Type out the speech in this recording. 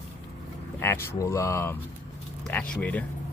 The actual actuator.